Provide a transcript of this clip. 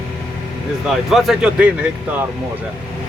Не знаю, 21 гектар може.